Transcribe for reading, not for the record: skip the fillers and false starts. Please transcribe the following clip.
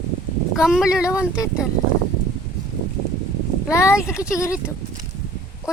ಕಂಬಳಿ ಹುಳ ಅಂತ ಇತ್ತಲ್ಲ, ಲಾಸ್ಟಿಗೆ ಚಿಗುರಿತು.